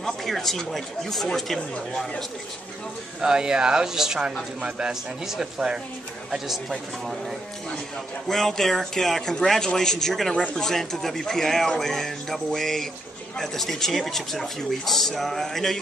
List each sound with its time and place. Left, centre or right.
0.0 s speech: centre
3.2 s speech: centre
8.3 s speech: centre
10.3 s speech: left
10.6 s speech: centre